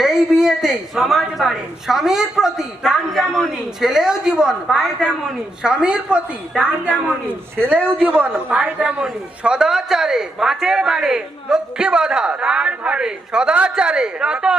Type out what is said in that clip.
এই বিয়েতেই সমাজ বাড়ে। স্বামীর প্রতি টান যেমনই, ছেলেও জীবন পায় তেমনই। স্বামীর প্রতি টান যেমনই, ছেলেও জীবন পায় তেমনই। সদাচারে বাঁচে বাড়ে লক্ষ্মী বাধা তার ঘরে। সদাচারে রত।